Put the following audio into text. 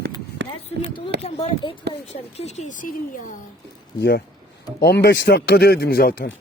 Ben sünnet olurken bana et vermişler. Keşke yeseydim ya. Ya. 15 dakika dedim zaten.